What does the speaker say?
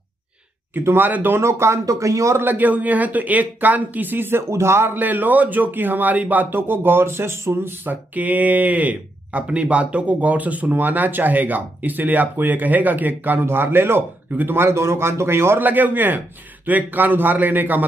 कि तुम्हारे दोनों कान तो कहीं और लगे हुए हैं, तो एक कान किसी से उधार ले लो जो कि हमारी बातों को गौर से सुन सके, अपनी बातों को गौर से सुनवाना चाहेगा, इसलिए आपको यह कहेगा कि एक कान उधार ले लो, क्योंकि तुम्हारे दोनों कान तो कहीं और लगे हुए हैं। तो एक कान उधार लेने का।